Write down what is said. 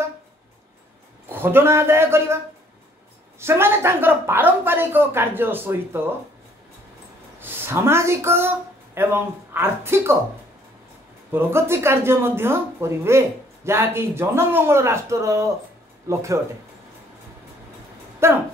ଖଜଣା ଆଦାୟ କରିବା। ସେମାନେ ତାଙ୍କର ପାରମ୍ପରିକ କାର୍ଯ୍ୟ ସହିତ ସାମାଜିକ ଏବଂ ଆର୍ଥିକ ପ୍ରଗତି କାର୍ଯ୍ୟ ମଧ୍ୟ କରିବେ, ଯାହାକି ଜନମଙ୍ଗଳ ରାଷ୍ଟ୍ରର ଲକ୍ଷ୍ୟ ଅଟେ। ତେଣୁ।